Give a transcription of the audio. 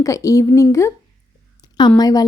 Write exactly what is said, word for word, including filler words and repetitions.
ఇంకా ఈవినింగ్ అమ్మాయి వాళ్ళ.